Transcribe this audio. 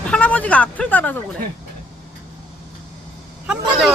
할아버지가 악플 달아서 그래. 한 번에.